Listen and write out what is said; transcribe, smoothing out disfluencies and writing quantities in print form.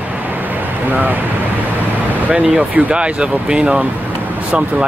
And have any of you guys ever been on something like